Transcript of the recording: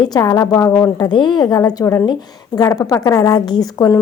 చాలా బాగా ఉంటుంది. అలా చూడండి, గడప పక్కన అలా గీసుకొని.